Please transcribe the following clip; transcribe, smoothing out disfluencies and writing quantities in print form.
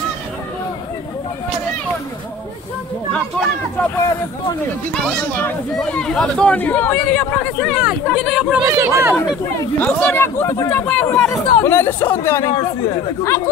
Raptoni për çfarë po e arrestoni? Raptoni! Po jeni jo profesional, jeni jo profesional. Nuk thoni akuzë për çfarë po e arrestoni. Po na lëshon tani.